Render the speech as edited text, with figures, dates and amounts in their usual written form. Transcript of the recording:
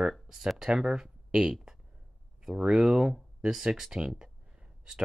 September 8th through the 16th.